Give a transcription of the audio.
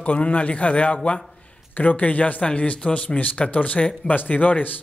Con una lija de agua, creo que ya están listos mis 14 bastidores.